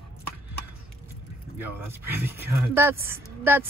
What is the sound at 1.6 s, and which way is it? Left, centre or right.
A woman's voice, centre.